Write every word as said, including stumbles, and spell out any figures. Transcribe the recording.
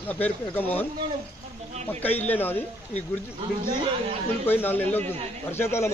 నా పేరు పెరకమోహన్, పక్క ఇల్లే నాది. ఈ గుర్జి బ్రిడ్జి కూలిపోయి నాలుగు నెలలు అవుతుంది. వర్షాకాలం.